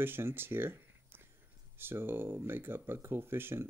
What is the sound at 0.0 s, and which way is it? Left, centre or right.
Speech, right.